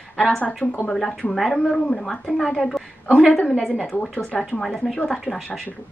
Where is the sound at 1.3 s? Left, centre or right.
Centre.